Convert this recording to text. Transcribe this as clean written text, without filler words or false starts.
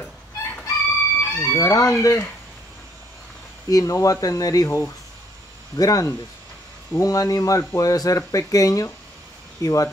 Grande y no va a tener hijos grandes. Un animal puede ser pequeño y va a